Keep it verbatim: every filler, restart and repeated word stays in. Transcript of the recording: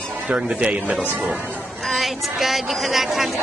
During the day in middle school? Uh, it's good because I have time to